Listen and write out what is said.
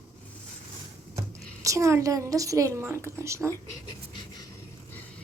Kenarlarını da sürelim arkadaşlar.